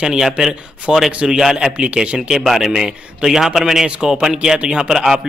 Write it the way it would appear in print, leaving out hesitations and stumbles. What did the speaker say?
या फिर forex real application के बारे में। तो यहाँ पर मैंने इसको ओपन किया तो यहाँ पर आप